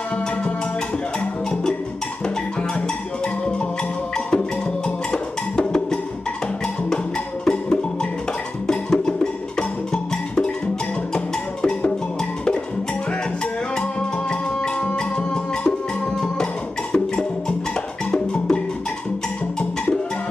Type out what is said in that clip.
Ay, Dios.